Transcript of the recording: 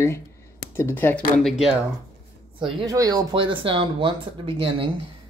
To detect when to go. So usually it will play the sound once at the beginning.